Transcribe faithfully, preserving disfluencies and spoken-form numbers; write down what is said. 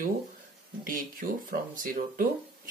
Q dq from zero to.